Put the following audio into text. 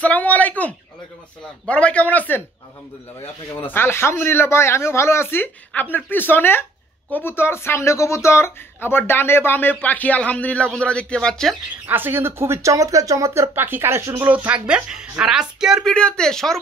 আসসালামু আলাইকুম। ওয়ালাইকুম আসসালাম। বড় ভাই কেমন আছেন? আলহামদুলিল্লাহ ভাই, আপনি কেমন আছেন? আলহামদুলিল্লাহ ভাই, আমিও ভালো আছি। আপনার পিছনে কবুতর, সামনে কবুতর, আবার ডানে বামে পাখি। আলহামদুলিল্লাহ বন্ধুরা দেখতে পাচ্ছেন আজকে কিন্তু খুবই চমৎকার চমৎকার পাখি কালেকশনগুলো থাকবে। আর আজকের ভিডিওতে।